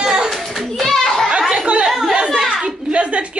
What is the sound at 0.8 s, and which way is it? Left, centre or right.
Children playing, centre.